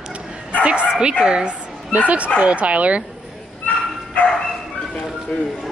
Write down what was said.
6 squeakers. This looks cool, Tyler.